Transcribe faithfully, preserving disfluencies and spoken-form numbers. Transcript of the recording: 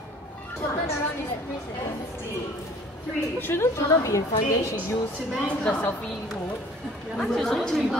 Turn around in like three seconds. Shouldn't Juna be in front then she use the selfie mode? Aren't you supposed to be?